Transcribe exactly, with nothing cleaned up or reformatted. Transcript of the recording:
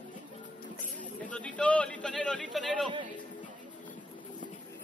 Tito, listo, negro, listo, negro.